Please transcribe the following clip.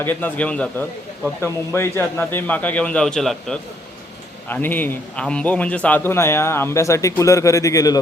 बागेतनंच घेऊन जातात. फक्त मुंबईचे आहेत ना, ते माका घेऊन जाऊचे लागतात. आणि आंबो म्हणजे साधो नाही हा, आंब्यासाठी कूलर खरेदी केलेलो.